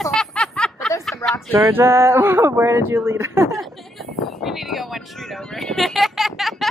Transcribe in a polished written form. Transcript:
But there's some rocks. Georgia, where did you lead us? We need to go one street over.